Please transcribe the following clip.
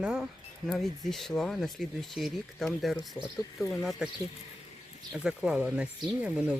Вона навіть зійшла на слідуючий рік там, де росла. Тобто вона таки заклала насіння, воно.